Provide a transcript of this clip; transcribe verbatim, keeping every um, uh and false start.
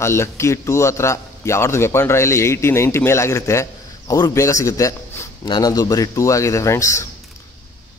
ಆ lucky two ಹತ್ರ ಯಾರ್ದು ವೆಪನ್ ಡ್ರಾಯಲ್ಲಿ ಏಯ್ಟಿ ನೈಂಟಿ ಮೇಲೆ ಆಗಿರುತ್ತೆ, ಅವ್ರಿಗೆ ಬೇಗ ಸಿಗುತ್ತೆ. ನನ್ನದು ಬರೀ ಟೂ ಆಗಿದೆ ಫ್ರೆಂಡ್ಸ್.